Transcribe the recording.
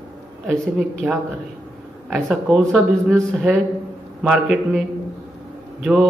ऐसे में क्या करें? ऐसा कौन सा बिजनेस है मार्केट में जो